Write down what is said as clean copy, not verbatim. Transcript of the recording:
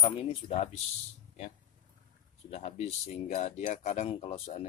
Ini sudah habis ya, sudah habis, sehingga dia kadang kalau seandainya.